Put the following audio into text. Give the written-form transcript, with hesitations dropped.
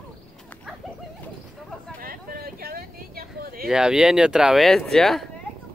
Pero ya vení, ya podés. Ya viene otra vez, ya.